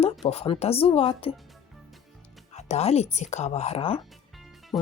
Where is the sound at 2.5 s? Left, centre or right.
Centre.